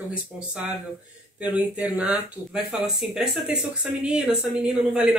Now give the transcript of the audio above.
O responsável pelo internato vai falar assim: presta atenção com essa menina não vale